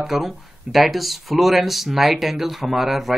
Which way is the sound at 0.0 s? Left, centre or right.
Centre.